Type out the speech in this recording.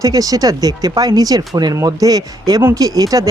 থেকে সেটা দেখতে পায় নিজের ফোনের মধ্যে এবং কি এটা।